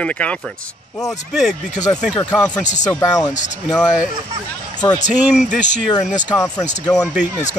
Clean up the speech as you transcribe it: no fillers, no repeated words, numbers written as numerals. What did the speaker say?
In the conference? Well, it's big because I think our conference is so balanced. You know, for a team this year in this conference to go unbeaten, it's